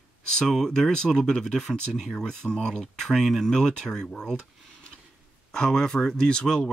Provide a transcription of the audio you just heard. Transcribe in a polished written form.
So there is a little bit of a difference in here with the model train and military world. However, these will